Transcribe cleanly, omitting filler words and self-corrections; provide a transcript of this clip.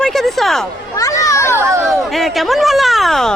পরীক্ষা দিছ? হ্যাঁ, কেমন ভালো?